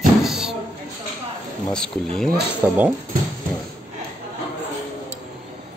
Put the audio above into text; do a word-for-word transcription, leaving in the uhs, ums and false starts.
Masculinos, tá bom?